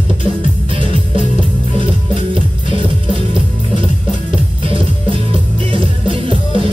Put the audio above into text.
(no speech)